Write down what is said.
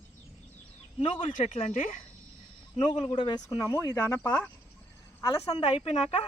నూగులు చెట్లు అండి, నూగులు కూడా వేసుకున్నాము. ఇది అనప. అలసంద అయిపోయినాక.